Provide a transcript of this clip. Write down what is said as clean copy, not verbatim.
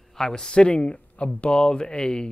I was sitting above a